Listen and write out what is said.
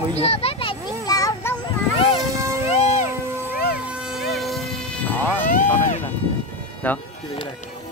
Đó, con này nè. Đâu? Đây.